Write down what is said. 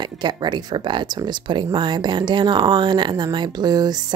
Get ready for bed. So I'm just putting my bandana on and then my blue